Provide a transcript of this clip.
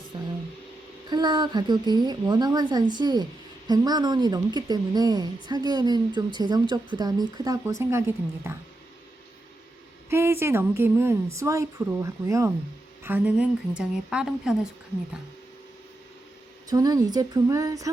칼라 가격이 원화 환산 시 100만 원이 넘기 때문에 사기에는 좀 재정적 부담이 크다고 생각이 듭니다. 페이지 넘김은 swipe로 하고요. 반응은 굉장히 빠른 편에 속합니다. 저는 이 제품을